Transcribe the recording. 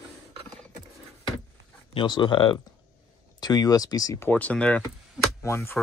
You also have two USB-C ports in there, one for